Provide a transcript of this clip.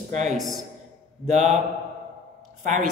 Christ, the Pharisees.